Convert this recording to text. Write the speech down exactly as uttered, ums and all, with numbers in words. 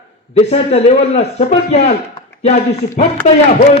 देशाच्या लेवलला शपथ घ्याल, त्या दिवशी फक्त या होय.